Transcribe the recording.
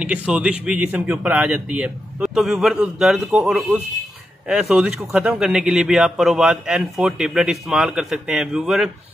कि सोजिश भी जिस्म के ऊपर आ जाती है। तो व्यूअर्स, उस दर्द को और उस सोजिश को ख़त्म करने के लिए भी आप प्रोवाज N4 tablet इस्तेमाल कर सकते हैं। व्यूअर,